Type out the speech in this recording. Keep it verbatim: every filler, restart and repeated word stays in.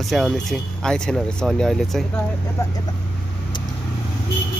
अनि चाहिँ आएको छैन रहेछ। अनि अहिले चाहिँ। यता यता।